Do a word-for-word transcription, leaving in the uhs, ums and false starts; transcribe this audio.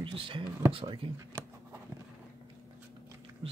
We just had, looks like him.